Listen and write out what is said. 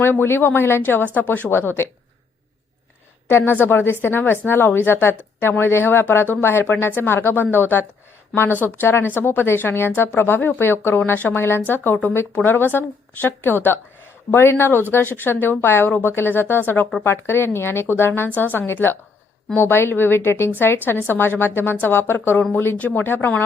मुली व महिलांची अवस्था पशुवत होते. त्यांना जबरदस्तीनं व्यसनं लावली जातात. त्यामुळे देहव्यापारातून बाहेर पडण्याचे मार्ग बंद होतात. मानसोपचार आणि समुपदेशन यांचा प्रभावी उपयोग करून अशा महिलांचं कौटुंबिक पुनर्वसन शक्य होतं. बळींना रोजगार, शिक्षण देऊन पायावर उभं केलं जातं, असं डॉक्टर पाटकर यांनी अनेक उदाहरणांसह सांगितलं. मोबाईल, विविध डेटिंग साईट्स आणि समाज माध्यमांचा वापर करून मुलींची मोठ्या प्रमाणावर.